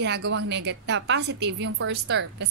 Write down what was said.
Ginagawang negative, positive yung first term. Kasi